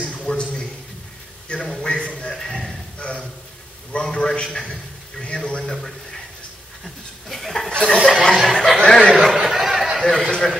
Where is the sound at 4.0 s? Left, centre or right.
Centre.